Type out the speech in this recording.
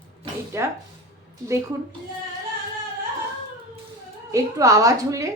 এটা দেখুন, একটু আওয়াজ হলে।